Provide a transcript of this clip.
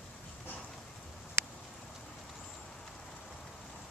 (no speech)